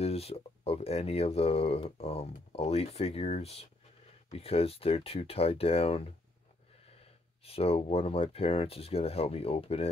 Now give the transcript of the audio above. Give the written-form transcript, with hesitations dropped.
Of any of the Elite figures because they're too tied down. So one of my parents is going to help me open it.